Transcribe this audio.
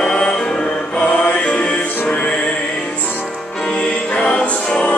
By His grace, He comes.